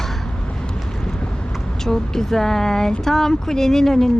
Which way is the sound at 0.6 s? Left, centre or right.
Left.